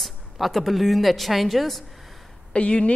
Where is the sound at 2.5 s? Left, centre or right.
Left.